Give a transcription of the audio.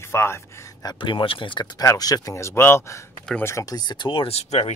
That pretty much, it's got the paddle shifting as well. Pretty much completes the tour. This very